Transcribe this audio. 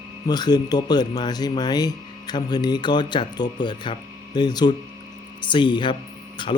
เมื่อคืนตัวเปิดมาใช่ไหมค่ำคืนนี้ก็จัดตัวเปิดครับเด่นสุด 4 ครับขา